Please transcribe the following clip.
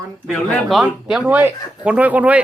เดี๋ยวเริ่ม ก่อน เตรียมถ้วย คนถ้วย คนถ้วย